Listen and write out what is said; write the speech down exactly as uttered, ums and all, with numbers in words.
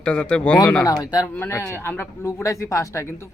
যাতে বন্ধ না হয়। তার মানে আমরা লুপ উঠাইছি পাঁচটা, কিন্তু।